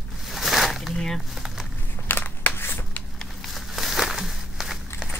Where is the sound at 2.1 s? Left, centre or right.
Left.